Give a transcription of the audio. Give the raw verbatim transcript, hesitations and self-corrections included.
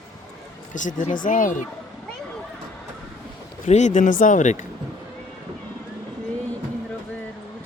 Кажи, динозаврик. Привіт, динозаврик. Як він робить.